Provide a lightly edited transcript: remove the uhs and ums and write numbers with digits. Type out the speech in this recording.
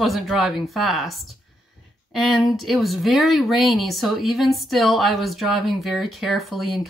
Wasn't driving fast. And it was very rainy, so even still, I was driving very carefully and